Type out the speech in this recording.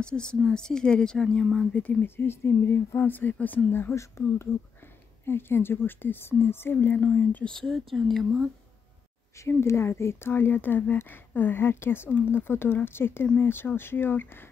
Nasılsınız? Sizleri Can Yaman ve Demet Özdemir'in fan sayfasında hoş bulduk. Erkenci Kuş dizisinin sevilen oyuncusu Can Yaman şimdilerde İtalya'da ve herkes onunla fotoğraf çektirmeye çalışıyor.